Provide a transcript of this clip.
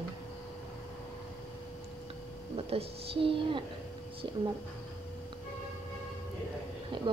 បត់ទៅជាមុខហើយ។